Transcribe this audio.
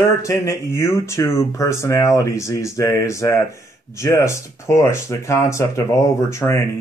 Certain YouTube personalities these days that just push the concept of overtraining.